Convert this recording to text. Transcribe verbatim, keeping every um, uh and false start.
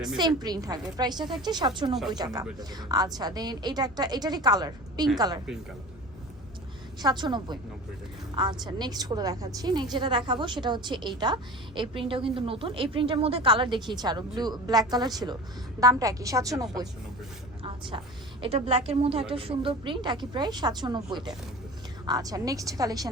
Same print থাকবে। প্রাইসটা থাকছে সাতশো নব্বই টাকা। আচ্ছা, দেন এটা একটা, এটারই colour pink colour. Pink colour. সাতশো নব্বই। নব্বই টাকা। আচ্ছা, নেক্সট করে দেখাচ্ছি। নেক্সট যেটা দেখাবো সেটা হচ্ছে এইটা। এই প্রিন্টটাও কিন্তু নতুন। এই প্রিন্টের মধ্যে কালার দেখিয়েছি আরো, blue black colour ছিল। দামটা একই, সাতশো নব্বই। সাতশো নব্বই টাকা। আচ্ছা, এটা ব্ল্যাকের মধ্যে একটা সুন্দর প্রিন্ট, একই প্রাইস সাতশো নব্বইটা। আচ্ছা, নেক্সট কালেকশন।